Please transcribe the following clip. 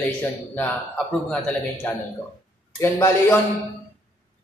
Na approve nga talaga yung channel ko. Yun, bali yun.